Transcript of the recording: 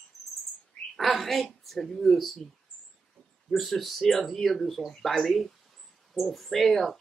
Arrête lui aussi de se servir de son balai pour faire.